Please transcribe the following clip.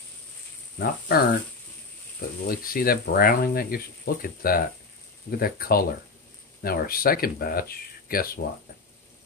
Not burnt, but like, see that browning that you're, look at that. Look at that color. Now our second batch, guess what?